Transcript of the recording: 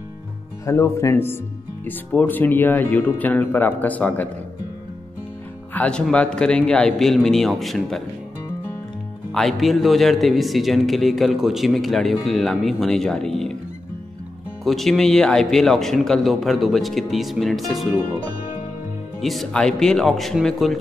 Hello friends, sports India YouTube channel पर आपका स्वागत है। आज हम बात करेंगे IPL mini auction पर। आईपीएल 2023 सीजन के लिए कल कोची में खिलाड़ियों की नीलामी होने जा रही है। कोची में ये आईपीएल ऑक्शन कल दोपहर 2:30 से शुरू होगा। इस आईपीएल ऑक्शन में कुल